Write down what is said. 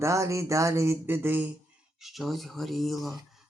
Далі й далі від біди. Щось горіло.